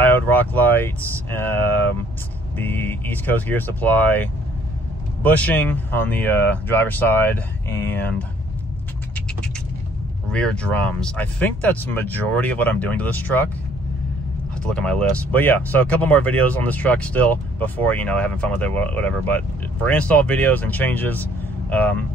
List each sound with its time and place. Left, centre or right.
0.0 s speech: centre
10.3 s speech: centre
14.6 s speech: centre